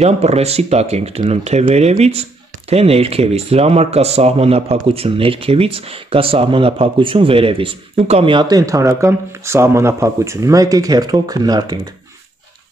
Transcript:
Իրան պրեսի տակ ենք դնում, թե վերևից, թե ներքևից։ Դրա համար կա սահմանափակություն ներքևից, կա սահմանափակություն վերևից։ Ու կա մի հատ ընդհանրական սահմանափակություն։ Հիմա եկեք հերթով քննարկենք։